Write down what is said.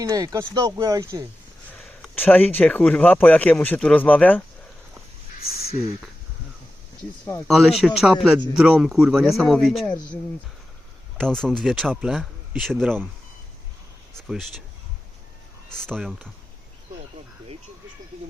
Că se dau cu ea aici. Czaicie, kurwa, po jakiemu się tu rozmawia? Cyk. Ale się czaple drą, kurwa, niesamowicie. Tam są dwie czaple i się drą. Spójrzcie. Stoją tam.